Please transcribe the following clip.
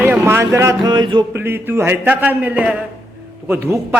मांजरा थंय झोपली तू हैता काय मेल्या? तुका धूक.